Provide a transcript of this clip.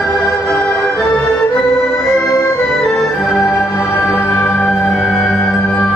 (no speech)